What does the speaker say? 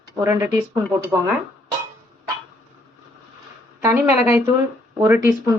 ஒரு 2 டீஸ்பூன் போட்டுக்கோங்க. தனி மிளகாய் தூள் 1 டீஸ்பூன்.